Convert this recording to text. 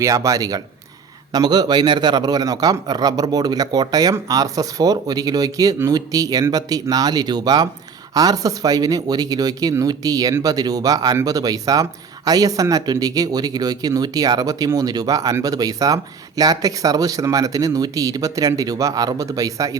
വ്യാപാരികൾ. നമുക്ക് വൈകുന്നേരത്തെ റബ്ബർ വില നോക്കാം. റബ്ബർ ബോർഡ് വില കോട്ടയം RSS 4 ഒരു കിലോയ്ക്ക് 184 രൂപ. RSS 5-ന് ഒരു കിലോയ്ക്ക് 180 രൂപ 50 പൈസ. ISNR 20-ക്ക് ഒരു കിലോയ്ക്ക് 163 രൂപ 50 പൈസ. ലാറ്റക്സ് 60 ശതമാനത്തിന് 122 രൂപ 60 പൈസ.